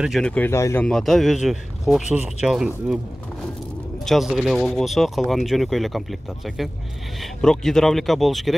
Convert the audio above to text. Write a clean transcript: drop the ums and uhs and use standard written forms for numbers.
Жөнөкөй эле айланмада, өзү коопсуздук жагын жаздык эле болбосо, калганы жөнөкөй эле комплектация экен. Бирок гидравлика болуш керек.